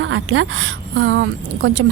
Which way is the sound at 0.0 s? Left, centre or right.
Right.